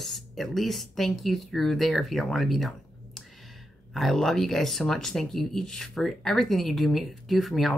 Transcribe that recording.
At least thank you through there if you don't want to be known. I love you guys so much. Thank you each for everything that you do for me all.